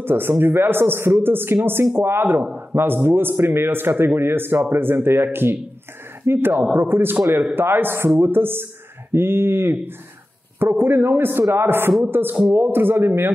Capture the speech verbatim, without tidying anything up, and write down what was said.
São diversas frutas que não se enquadram nas duas primeiras categorias que eu apresentei aqui. Então, procure escolher tais frutas e procure não misturar frutas com outros alimentos.